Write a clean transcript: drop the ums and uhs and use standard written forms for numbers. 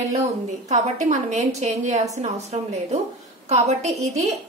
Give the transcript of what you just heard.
లో ఉంది కాబట్టి మనం ఏం చేంజ్ చేయాల్సిన అవసరం లేదు. కాబట్టి ఇది.